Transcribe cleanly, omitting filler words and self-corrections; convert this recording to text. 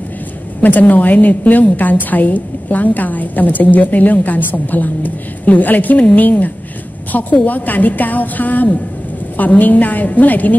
มันจะน้อยในเรื่องของการใช้ร่างกาย แต่มันจะเยอะในเรื่องของการส่งพลัง หรืออะไรที่มันนิ่งอ่ะเพราะครูว่าการที่ก้าวข้าม ความนิ่งได้เมื่อไหร่ที่นิ่ง